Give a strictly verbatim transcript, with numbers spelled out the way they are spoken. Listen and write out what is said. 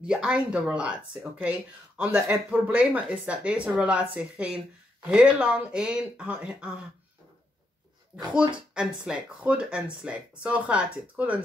Je einde relatie, oké? Omdat het probleem is dat deze relatie geen heel lang één uh, goed en slecht, goed en slecht. Zo gaat het. Goed en